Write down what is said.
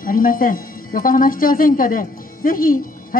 ありません。横浜市長選挙でぜひ。